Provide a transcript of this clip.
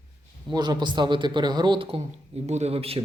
Можна поставити перегородку, і буде взагалі.